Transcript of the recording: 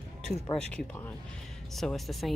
Toothbrush coupon. So it's the same.